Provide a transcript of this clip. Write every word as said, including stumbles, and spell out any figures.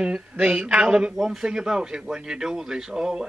The And one, one thing about it, when you do this, all.